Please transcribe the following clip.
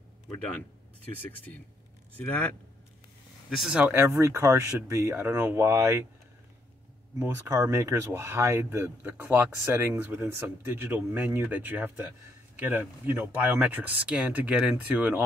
We're done. It's 2:16. See that? This is how every car should be. I don't know why most car makers will hide the clock settings within some digital menu that you have to get a, you know, biometric scan to get into and all.